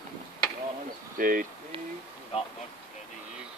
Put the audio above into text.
Dude.